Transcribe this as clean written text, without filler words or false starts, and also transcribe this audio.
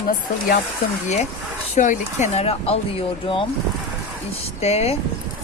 Nasıl yaptım diye şöyle kenara alıyorum. İşte.